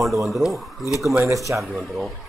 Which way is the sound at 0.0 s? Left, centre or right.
Centre.